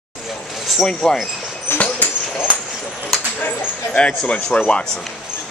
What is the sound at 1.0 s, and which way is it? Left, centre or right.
Speech, centre.